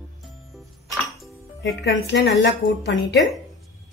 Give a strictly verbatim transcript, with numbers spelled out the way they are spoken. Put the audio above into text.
Bread க்ரம்ஸில் நல்லா code பண்ணிவிட்டு.